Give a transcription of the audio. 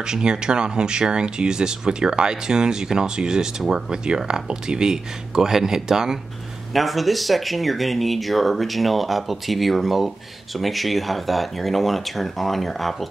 Here, turn on home sharing to use this with your iTunes. You can also use this to work with your Apple TV. Go ahead and hit done. Now for this section, you're going to need your original Apple TV remote, so make sure you have that, and you're going to want to turn on your Apple